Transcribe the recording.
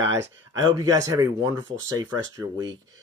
Guys, I hope you guys have a wonderful, safe rest of your week.